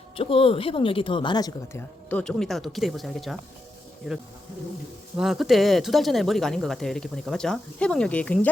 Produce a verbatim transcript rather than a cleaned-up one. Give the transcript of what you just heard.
조금 회복력이 더 많아질 것 같아요. 또 조금 이따가 또 기대해 보세요. 알겠죠? 이렇게. 와, 그때 두 달 전에 머리가 아닌 것 같아요. 이렇게 보니까 맞죠? 회복력이 굉장히.